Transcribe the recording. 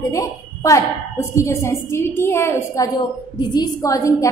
दे, पर उसकी जो सेंसिटिविटी है, उसका जो डिजीज कॉजिंग।